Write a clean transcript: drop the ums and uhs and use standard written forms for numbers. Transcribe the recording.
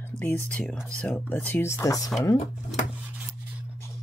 These two. So let's use this one.